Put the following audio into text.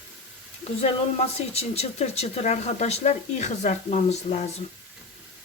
Güzel olması için çıtır çıtır arkadaşlar iyi kızartmamız lazım.